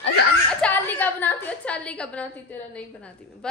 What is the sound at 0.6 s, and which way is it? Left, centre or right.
A woman's voice, centre.